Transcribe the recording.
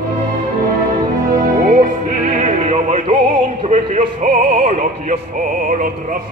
O figlio, vai dunque, ch'io solo.